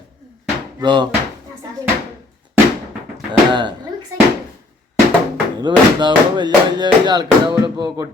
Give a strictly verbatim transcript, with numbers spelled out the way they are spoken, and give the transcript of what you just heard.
ഇതോ? ഏ, നിങ്ങൾ വലുതാവുമ്പോ വലിയ വലിയ വലിയ ആൾക്കാരെ പോലെ ഇപ്പൊ.